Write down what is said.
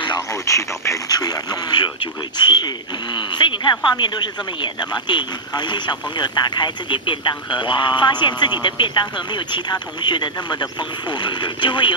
然后去到 pantry 啊，弄热就可以吃。是，所以你看画面都是这么演的嘛，电影啊，一些小朋友打开自己的便当盒，发现自己的便当盒没有其他同学的那么的丰富，就会有。